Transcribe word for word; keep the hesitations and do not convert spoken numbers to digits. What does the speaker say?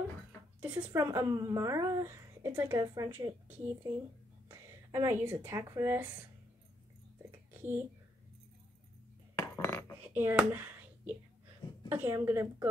This is from Amara. It's like a friendship key thing. I might use a tag for this. It's like a key. And yeah. Okay, I'm gonna go.